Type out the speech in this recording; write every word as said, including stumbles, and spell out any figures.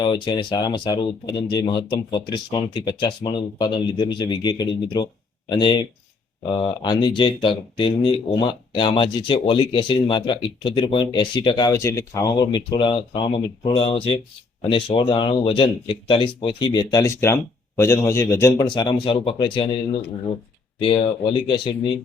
હોય છે અને સારામાં સારું ઉત્પાદન જે મહત્તમ પોત્રીસ મણથી પચાસ મણ ઉત્પાદન લીધેલું છે વીઘે, ખેડૂત મિત્રો. અને અ, આની જે ત- તેલની ઓમાં આમાં જે છે ઓલિક એસિડની માત્રા ઇઠ્ઠોતેર પોઈન્ટ એંસી ટકા આવે છે, એટલે ખાવામાં પણ મીઠો લા- ખાવામાં મીઠો આવે છે. અને સો દાણાનું વજન એકતાલીસથી બેતાલીસ ગ્રામ વજન હોય છે. વજન પણ સારામાં સારું પકડે છે અને એનું તે ઓલિક એસિડની.